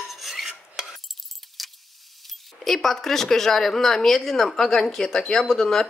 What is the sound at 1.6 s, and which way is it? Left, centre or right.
Keys jangling, centre.